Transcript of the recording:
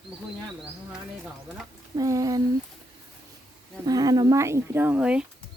บ่คือยามมันเฮาหาในเก่าไปเนาะ แมน มาหาหน่อไม้พี่น้องเอ้ย